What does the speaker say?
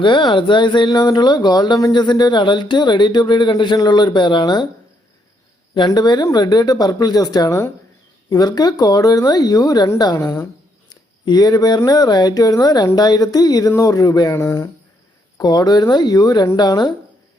നമുക്ക് അടുത്തതായി സെയിലിന് വന്നിട്ടുള്ളത് ഗോൾഡൻ ഫിഞ്ചസിന്റെ ഒരു adult ready to breed കണ്ടീഷനിലുള്ള ഒരു പെയറാണ്. രണ്ടുപേരും red head purple chest ആണ്. ഇവർക്ക് കോഡ് വരുന്നത് U2 ആണ്. ഈ ഒരു പെയറിന് റേറ്റ് വരുന്നത് 2200 രൂപയാണ്. കോഡ് വരുന്നത് U2 ആണ്.